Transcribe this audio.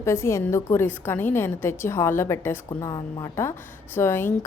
చెప్పేసి ఎందుకు రిస్క్ అని నేను తెచ్చి హాల్లో పెట్టేసుకున్నాను అనమాట. సో ఇంకా.